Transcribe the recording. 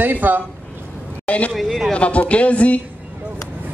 Taifa eneo hili la mapokezi.